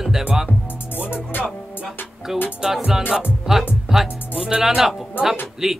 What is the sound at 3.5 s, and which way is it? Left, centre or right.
Speech, centre.